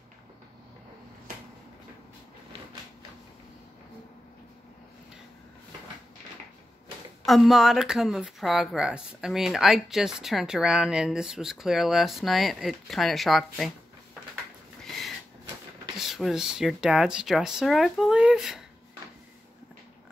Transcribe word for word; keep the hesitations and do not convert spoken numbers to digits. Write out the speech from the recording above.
A modicum of progress. I mean, I just turned around and this was clear last night. It kind of shocked me. This was your dad's dresser, I believe.